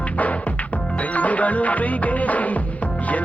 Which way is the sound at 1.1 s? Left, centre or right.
Left.